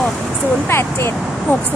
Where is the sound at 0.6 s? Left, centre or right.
Left.